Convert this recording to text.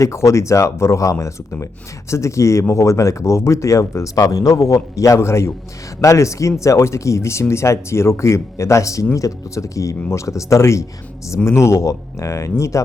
Ходить за ворогами наступними. Все-таки мого ведмедика було вбито, я спавню нового, я виграю. Далі скін — це ось такий 80-ті роки Дасті Ніта, тобто це такий, можна сказати, старий з минулого Ніта.